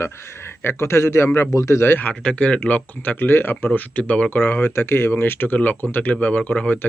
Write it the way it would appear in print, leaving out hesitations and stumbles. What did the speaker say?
এক কথায় যদি আমরা বলতে যাই, হার্ট অ্যাটাকের লক্ষণ থাকলে আপনার ওষুধটি ব্যবহার করা হয়ে থাকে এবং স্ট্রোকের লক্ষণ থাকলে ব্যবহার করা হয়ে থাকে।